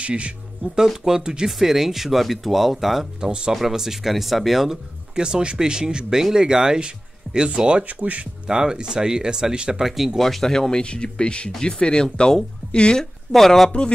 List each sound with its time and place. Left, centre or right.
0.0 s speech: right
0.7 s speech: centre
3.2 s speech: right
3.5 s speech: centre
4.6 s speech: centre
9.8 s speech: centre
10.2 s speech: centre
10.8 s speech: left
13.3 s speech: centre
13.7 s speech: left